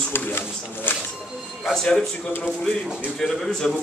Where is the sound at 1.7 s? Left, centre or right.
Centre.